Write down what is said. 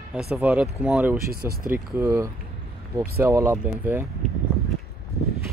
Hai să vă arăt cum am reușit să stric vopseaua la BMW.